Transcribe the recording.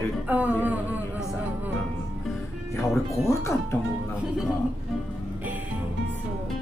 るっていうのにはさ、いや、俺怖かったもん、なんか。そう。